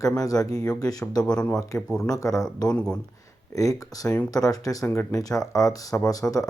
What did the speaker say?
रिकाम्या जागी योग्य शब्द भरून वाक्य पूर्ण करा. 2 गुण. 1. संयुक्त राष्ट्रे संघटनेच्या आज सभासद.